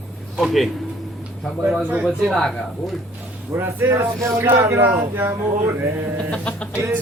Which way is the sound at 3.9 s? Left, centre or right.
Right.